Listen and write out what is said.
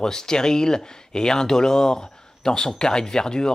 Stérile et indolore dans son carré de verdure.